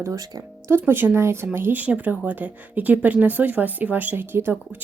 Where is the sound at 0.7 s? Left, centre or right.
Right.